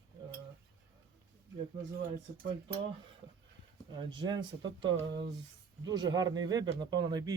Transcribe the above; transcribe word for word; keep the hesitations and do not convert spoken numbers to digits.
Е, як називається, пальто, е, джинси. Тобто е, з- дуже гарний вибір, напевно, найбільш.